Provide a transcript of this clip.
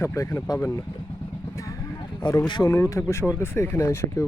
আপনারা এখানে পাবেন না। আর অবশ্যই অনুরোধ থাকবে সবার কাছে, এখানে এসে কেউ